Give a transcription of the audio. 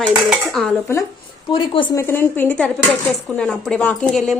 5 minutes. ఆ లోపల పూరి కోసం అయితే నేను పిండి తడిపి పెట్టేసుకున్నాను. అప్పుడే వాకింగ్ వెళ్ళే.